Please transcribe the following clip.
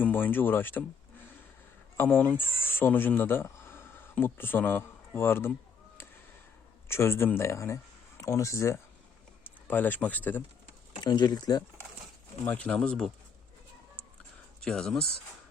Gün boyunca uğraştım. Ama onun sonucunda da mutlu sona vardım. Çözdüm de yani. Onu size paylaşmak istedim. Öncelikle makinamız bu. Cihazımız.